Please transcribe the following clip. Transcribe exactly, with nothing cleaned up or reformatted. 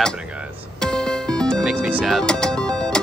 Happening, guys. It makes me sad.